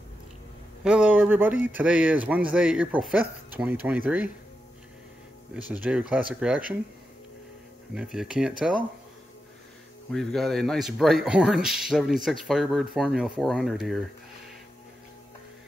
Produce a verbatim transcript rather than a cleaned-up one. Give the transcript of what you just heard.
Hello everybody, today is Wednesday, April fifth, twenty twenty-three. This is Jay with Classic Reaction, and if you can't tell, we've got a nice bright orange seventy-six Firebird Formula four hundred here.